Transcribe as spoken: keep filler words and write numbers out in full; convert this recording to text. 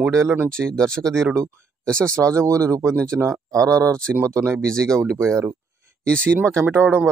మూడేళ్ల నుంచి దర్శకధీరుడు ఎస్ఎస్ రాజమౌళి రూపొందించిన ఆర్ఆర్ఆర్ సినిమాతోనే బిజీగా ఉండిపోయారు. ఈ సినిమా కమిట్ అవడం.